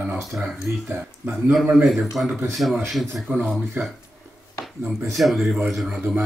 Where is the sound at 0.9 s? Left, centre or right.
Right.